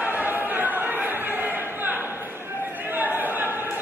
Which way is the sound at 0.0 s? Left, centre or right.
Right.